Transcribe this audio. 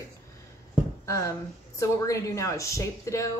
So what we're gonna do now is shape the dough.